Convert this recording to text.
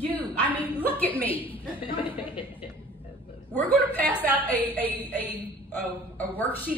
You, I mean, look at me. We're going to pass out a worksheet.